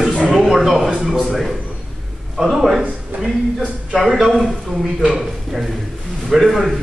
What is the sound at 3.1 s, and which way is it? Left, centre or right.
Speech, right.